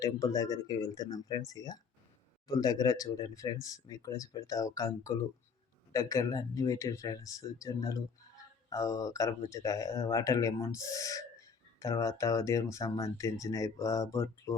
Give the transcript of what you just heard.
Temple దగ్గరికి వెళ్తున్నాం friends. ఇక టెంపుల్ దగ్గర చూడండి ఫ్రెండ్స్, మీకు కూడా పెడతా. ఒక అంకులు దగ్గరలో అన్ని పెట్టారు ఫ్రెండ్స్. జొన్నలు, కర్బూజకాయ, వాటర్ లెమన్స్, తర్వాత దేవునికి సంబంధించిన బొట్లు.